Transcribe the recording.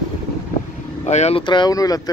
Allá lo trae uno de la